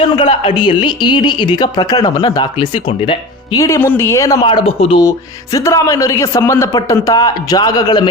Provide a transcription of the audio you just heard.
ಗಳ ಅಡಿಯಲ್ಲಿ ಇಡಿ ಇದೀಗ ಪ್ರಕರಣವನ್ನು ದಾಖಲಿಸಿಕೊಂಡಿದೆ. ಇಡಿ ಮುಂದೆ ಏನು ಮಾಡಬಹುದು? ಸಿದ್ದರಾಮಯ್ಯನವರಿಗೆ ಸಂಬಂಧಪಟ್ಟಂತ ಜಾಗಗಳ.